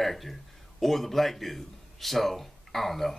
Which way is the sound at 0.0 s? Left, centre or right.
Centre.